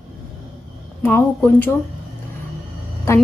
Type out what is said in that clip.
மாவு கொஞ்சம் தண்ணி.